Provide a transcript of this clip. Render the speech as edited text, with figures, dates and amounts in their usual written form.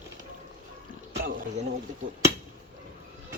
আল্লাহ জানে মধ্যে।